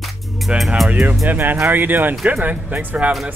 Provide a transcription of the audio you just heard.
Ben, how are you? Good, man. How are you doing? Good, man. Thanks for having us.